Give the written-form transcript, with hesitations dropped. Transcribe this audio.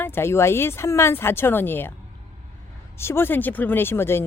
자, 이 아이 34,000원이에요. 15cm 풀분에 심어져 있는.